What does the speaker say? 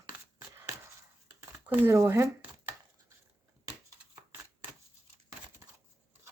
Козироги.